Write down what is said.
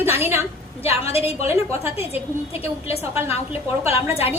জানি না যে আমাদের এই বলে না কথাতে যে ঘুম থেকে উঠলে সকাল, না উঠলে পরকাল, আমরা জানি।